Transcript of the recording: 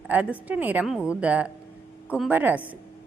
அதிர்ஷ்ட நிறம் ஊதா. கும்பராசி.